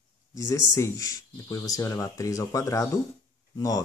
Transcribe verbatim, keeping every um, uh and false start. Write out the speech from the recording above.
dezesseis. Depois você vai levar três ao quadrado, nove.